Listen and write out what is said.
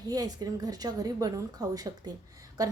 ही ice cream घरच्या घरी बनवून खाऊ शकतील. कारण